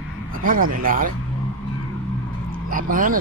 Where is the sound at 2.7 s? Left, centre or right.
Right.